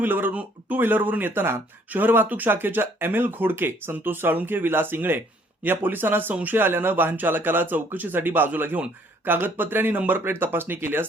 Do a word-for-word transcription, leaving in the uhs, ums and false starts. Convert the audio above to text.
व्हीलरवरून to व्हीलरवरून येताना शहर वाहतूक शाखेच्या एम एल घोडके, संतोष साळुंखे, विलास इंगळे या पोलिसांना संशय आल्यानं वाहन चालकाला चौकशीसाठी बाजूला घेऊन कागदपत्रे आणि नंबर प्लेट तपासणी केली असता.